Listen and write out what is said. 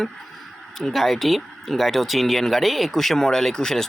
গাড়িটি হচ্ছে ইন্ডিয়ান গাড়ি, 21-এ মডেল, 21-এর।